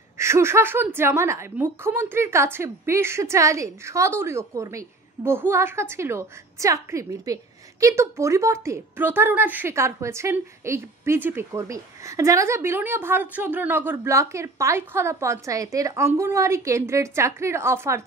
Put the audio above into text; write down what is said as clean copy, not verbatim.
সুশাসন জামানায় মুখ্যমন্ত্রীর কাছে বেশ চাইলেন সদলীয় কর্মী। বহু আশা ছিল চাকরি মিলবে, কিন্তু পরিবর্তে প্রতারণার শিকার হয়েছেন এই বিজেপি কর্মী। জানা যায়, বিলোনিয়া ভারতচন্দ্রনগর ব্লকের পাইখলা পঞ্চায়েতের অঙ্গনওয়াড়ি কেন্দ্রের চাকরির অফার।